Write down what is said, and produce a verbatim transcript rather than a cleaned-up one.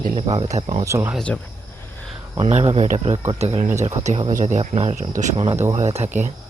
দিলে পা ব্যথায় পা অচল হয়ে যাবে। অন্যায়ভাবে এটা প্রয়োগ করতে গেলে নিজের ক্ষতি হবে যদি আপনার দুশ্মন আদৌ হয়ে থাকে।